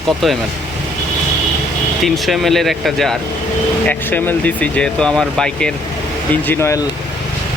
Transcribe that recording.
কত ML? 300 ML এর একটা জার, 100 এমএল দিছি, যেহেতু আমার বাইকের ইঞ্জিন অয়েল।